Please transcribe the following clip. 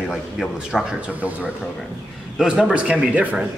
Like be able to structure it so it builds the right program. Those numbers can be different.